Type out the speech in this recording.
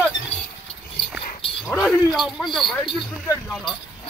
అరే నీ అమ్మ బయట.